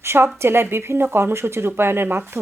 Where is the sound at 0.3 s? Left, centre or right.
Right.